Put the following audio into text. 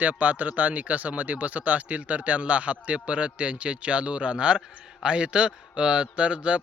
त्या पात्रता निकषामध्ये बसत असतील तर त्यांना हप्ते परत त्यांचे चालू राहणार आहेत. तर जर